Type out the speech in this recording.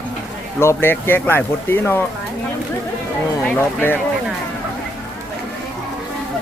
รอบแรกแจกหลายพดตีเนาะ รอบแรก